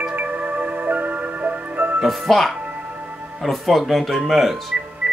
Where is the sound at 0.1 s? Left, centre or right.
Right.